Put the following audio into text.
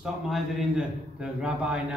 Stop mithering the rabbi now.